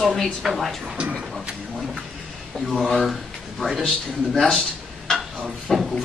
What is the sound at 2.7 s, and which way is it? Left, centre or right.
Speech, centre.